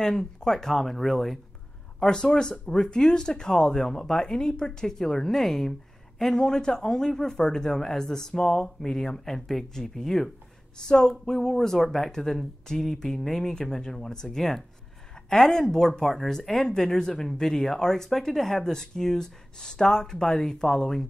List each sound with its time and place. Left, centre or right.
0.0 s speech: centre
2.0 s speech: left
10.8 s speech: centre